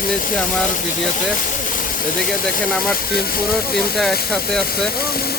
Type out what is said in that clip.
নিয়েছি আমার ভিডিওতে। এদিকে দেখেন আমার টিম, পুরো টিমটা একসাথে আছে।